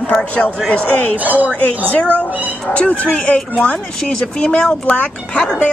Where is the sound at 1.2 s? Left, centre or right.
Right.